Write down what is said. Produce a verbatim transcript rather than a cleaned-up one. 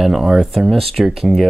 And our thermistor can go.